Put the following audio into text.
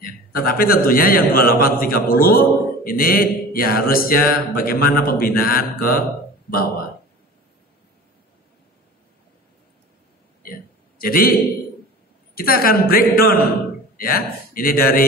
Ya, tetapi tentunya yang 28-30 ini ya harusnya bagaimana pembinaan ke bawah. Ya. Jadi kita akan breakdown ya. Ini dari